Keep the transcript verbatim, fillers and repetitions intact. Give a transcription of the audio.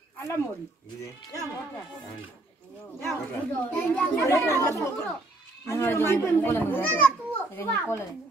Ala mori.